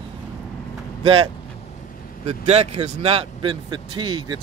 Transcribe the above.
That the deck has not been fatigued.